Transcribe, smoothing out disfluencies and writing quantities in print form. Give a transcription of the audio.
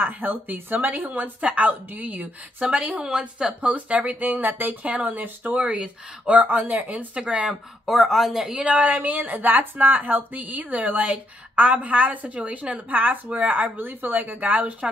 Healthy. Somebody who wants to outdo you. Somebody who wants to post everything that they can on their stories or on their Instagram or on their, you know what I mean? That's not healthy either. Like, I've had a situation in the past where I really feel like a guy was trying